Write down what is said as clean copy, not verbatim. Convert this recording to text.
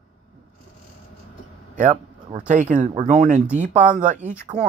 Yep, we're going in deep on the each corner.